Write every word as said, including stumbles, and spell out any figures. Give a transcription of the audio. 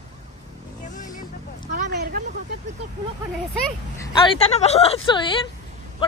A la verga, mejor te pico el culo con ese. Ahorita nos vamos a subir.